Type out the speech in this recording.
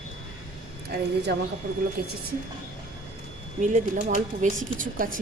আর এই যে জামা কাপড়গুলো কেচেছি, মিলে দিলাম, অল্প বেশি কিছু কাচি।